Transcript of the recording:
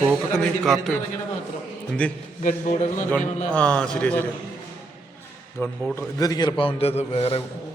തോക്കൊക്കെ നീ കറക്റ്റ്. എന്ത്? Gun powder. ആ, ശരിയാ ശരിയാ, ഗൺ പൗഡർ. ഇതായിരിക്കും ചിലപ്പോൾ അവന്റെ അത് വേറെ.